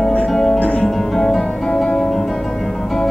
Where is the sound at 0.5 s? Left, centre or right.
Left.